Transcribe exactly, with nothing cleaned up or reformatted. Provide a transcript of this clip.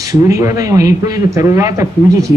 సూర్యోదయం అయిపోయిన తరువాత పూజ.